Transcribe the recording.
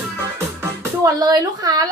ด่วนเลยลูกค้า